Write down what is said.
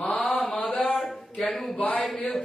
Ma, mother, can you buy milk?